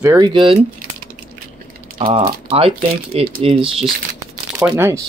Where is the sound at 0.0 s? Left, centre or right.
Centre.